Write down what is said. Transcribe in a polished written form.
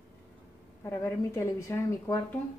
Para ver mi televisión en mi cuarto.